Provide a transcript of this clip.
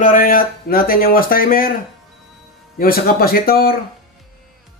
Na rin natin yung wash timer, yung sa kapasitor.